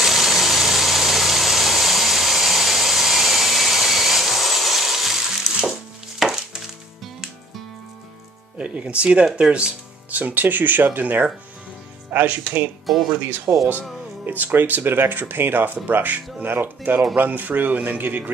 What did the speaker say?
You can see that there's some tissue shoved in there. As you paint over these holes, it scrapes a bit of extra paint off the brush, and that'll run through and then give you